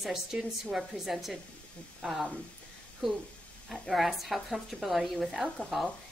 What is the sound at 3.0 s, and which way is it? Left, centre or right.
A woman's voice, centre.